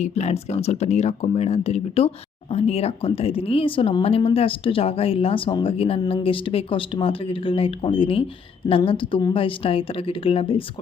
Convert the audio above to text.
ಈ ಪ್ಲ್ಯಾಂಟ್ಸ್ಗೆ ಒಂದು ಸ್ವಲ್ಪ ನೀರು ಹಾಕ್ಕೊಂಬೇಡ ಅಂತೇಳ್ಬಿಟ್ಟು ನೀರು ಹಾಕ್ಕೊತಾ ಇದ್ದೀನಿ. ಸೊ ನಮ್ಮನೆ ಮುಂದೆ ಅಷ್ಟು ಜಾಗ ಇಲ್ಲ. ಸೊ ಹಂಗಾಗಿ ನನಗೆ ಎಷ್ಟು ಬೇಕೋ ಅಷ್ಟು ಮಾತ್ರ ಗಿಡಗಳನ್ನ ಇಟ್ಕೊಂಡಿದ್ದೀನಿ. ನನಗಂತೂ ತುಂಬ ಇಷ್ಟ ಈ ಥರ ಗಿಡಗಳನ್ನ.